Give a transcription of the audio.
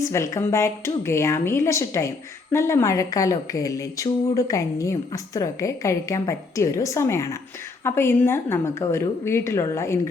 Welcome back to Gayami leisure time. നല്ല മഴക്കാലമൊക്കെ അല്ലേ, ചൂട് കഞ്ഞിയും അസ്ത്രമൊക്കെ കഴിക്കാൻ പറ്റിയൊരു സമയമാണ്. അപ്പോൾ ഇന്ന് നമുക്ക് ഒരു വീട്ടിലുള്ള